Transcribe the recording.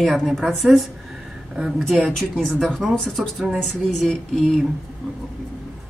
Приятный процесс, где я чуть не задохнулся от собственной слизи и.